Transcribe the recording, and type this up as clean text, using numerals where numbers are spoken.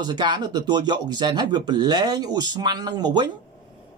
សិកានោះទទួលយកអុកស៊ីសែន ហើយវាប្រឡែងឧស្ម័ននឹងមកវិញ។